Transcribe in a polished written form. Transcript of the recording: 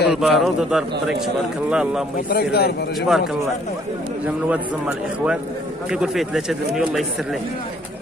البارود وضارب الطريق تبارك الله، اللهم يسر ليه تبارك الله. جا من واد الزمه الاخوان، كيقول فيه 3 المليون، الله يسر ليه.